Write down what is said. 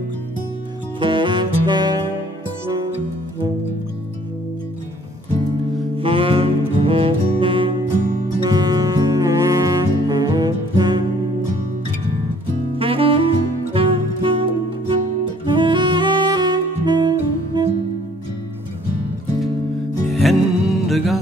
Hände.